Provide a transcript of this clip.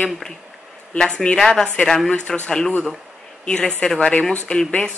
Siempre. Las miradas serán nuestro saludo y reservaremos el beso.